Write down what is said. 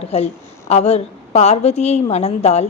அவர் பார்வதியை மணந்தால்.